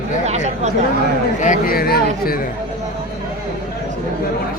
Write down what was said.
একই এরিয়া দিচ্ছে।